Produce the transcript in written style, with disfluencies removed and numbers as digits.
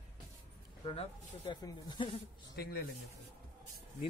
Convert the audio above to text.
प्रणव तो caffeine sting ले लेंगे फिर।